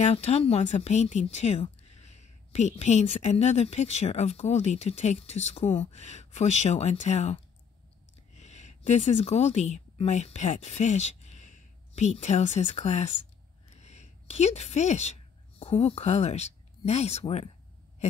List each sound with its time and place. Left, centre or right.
0.0 s speech: left
8.4 s a woman's voice: left
13.7 s a sound: left
15.6 s speech: left